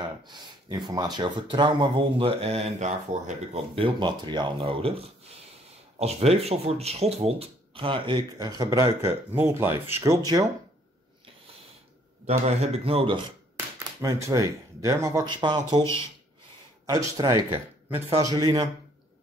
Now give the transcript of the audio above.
Informatie over traumawonden en daarvoor heb ik wat beeldmateriaal nodig. Als weefsel voor de schotwond ga ik gebruiken Moldlife Sculpt Gel. Daarbij heb ik nodig mijn twee Dermawax spatels, uitstrijken met vaseline.